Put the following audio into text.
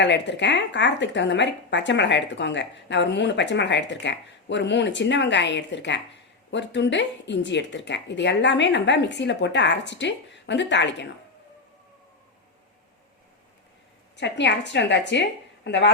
எடுத்திருக்கேன். காரத்துக்கு தகுந்த மாதிரி பச்சை மிளகாய் எடுத்துக்கோங்க. நான் ஒரு 3 பச்சை மிளகாய் எடுத்திருக்கேன். ஒரு 3 சின்ன வெங்காயம் எடுத்திருக்கேன். ஒரு துண்டு இஞ்சி எடுத்திருக்கேன். இது எல்லாமே நம்ம மிக்சியில் போட்டு அரைச்சிட்டு வந்து தாளிக்கணும். சட்னி அரைச்சிட்டு வந்தாச்சு. அந்த